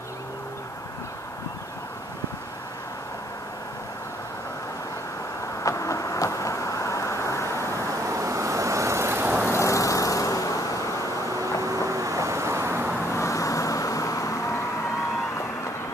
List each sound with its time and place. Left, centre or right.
5.6 s vehicle: left
8.1 s vehicle: right
9.5 s vehicle: left
11.9 s vehicle: right
13.1 s vehicle: left